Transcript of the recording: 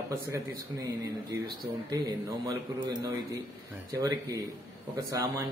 తపస్సుగా తీసుకుని నేను జీవిస్తూ ఉంటే ఎన్నో మలుపులు, ఎన్నో ఇది, చివరికి ఒక సామాన్య.